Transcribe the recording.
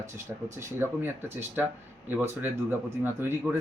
চেষ্টা করছে। সেই রকমই একটা চেষ্টা এবছরের দুর্গা প্রতিমা তৈরি করে।